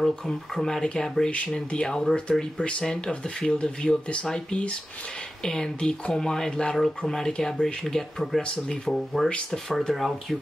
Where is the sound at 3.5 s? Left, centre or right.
Left; by 8.4 s centre.